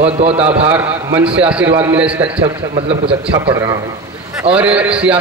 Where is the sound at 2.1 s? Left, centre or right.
Right.